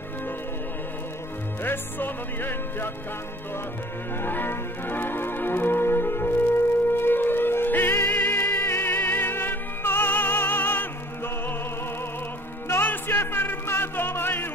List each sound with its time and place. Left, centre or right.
1.6 s music: left
4.2 s music: left
12.6 s music: left